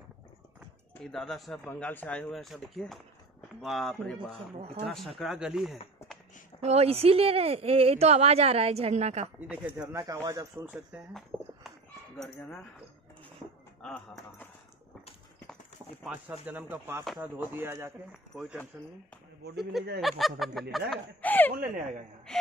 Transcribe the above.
ये दादा सब बंगाल से आए हुए हैं सब, देखिए बाप रे बाप, कितना सकरा गली है। वो इसीलिए ये तो आवाज आ रहा है झरना का। ये देखिए झरना का आवाज आप सुन सकते हैं, गर्जना। आ हा हा, ये 5-7 जन्म का पाप था, धो दिया जाके, कोई टेंशन नहीं। बॉडी भी नहीं जाएगा पोस्टमार्टम के लिए, जाएगा कौन लेने आएगा यहाँ?